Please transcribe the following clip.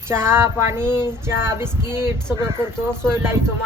चहा पाणी, चहा बिस्किट सगळं करतो, सोय लावितो.